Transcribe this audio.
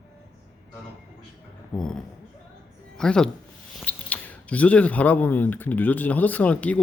나 너무 보고 싶다냐? 어. 하기사 뉴저지에서 바라보면 근데 뉴저지는 허드슨을 끼고.